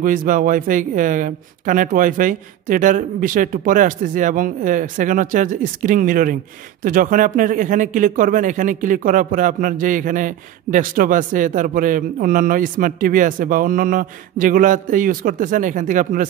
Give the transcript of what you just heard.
বা wifi connect wifi, তো এটার বিষয়ে একটু পরে আসতেছি। এবং সেকেন্ড হচ্ছে স্ক্রিন মিররিং। তো যখন আপনি এখানে ক্লিক করবেন, এখানে ক্লিক করার পরে আপনার যে এখানে ডেস্কটপ আছে, তারপরে অন্যান্য স্মার্ট টিভি আছে বা অন্যান্য যেগুলাতে ইউজ করতেছেন, এখান থেকে আপনারা